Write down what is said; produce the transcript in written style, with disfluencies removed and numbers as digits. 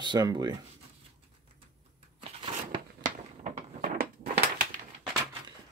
Assembly.